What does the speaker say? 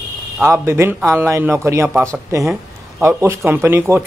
आप विभिन्न ऑनलाइन नौकरियां पा सकते हैं और उस कंपनी को।